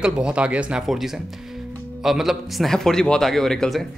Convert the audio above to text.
बहुत आगे है Snap 4G से, मतलब Snap 4G बहुत आगे ओरेकल से।